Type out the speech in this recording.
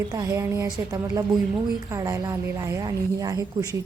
आहे आणि या शेतामधला भुईमुगही काढायला आलेला आहे आणि ही आहे कुशी.